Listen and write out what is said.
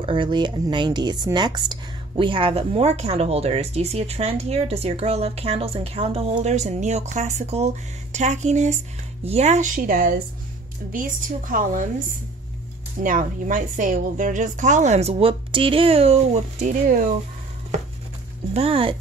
Early 90s. Next, we have more candle holders. Do you see a trend here? Does your girl love candles and candle holders and neoclassical tackiness? Yeah, she does. These two columns, now you might say, well, they're just columns. Whoop-de-doo, whoop-de-doo. But